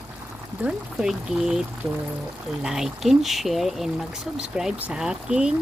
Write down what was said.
Don't forget to like and share and mag-subscribe sa aking